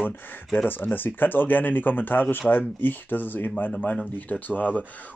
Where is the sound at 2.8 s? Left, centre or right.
Left.